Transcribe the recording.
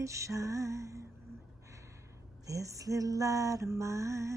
Shine. This little light of mine.